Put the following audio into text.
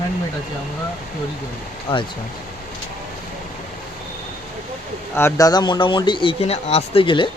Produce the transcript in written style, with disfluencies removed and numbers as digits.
Handmade আছে, আমরা তৈরি করি। আচ্ছা। আর দাদা মোটামুটি এইখানে আসতে গেলে